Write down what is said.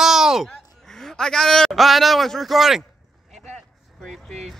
Oh! I got it! All right, another one's recording. Ain't that creepy?